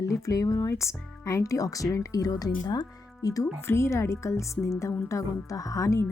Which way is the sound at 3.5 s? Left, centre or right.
Left.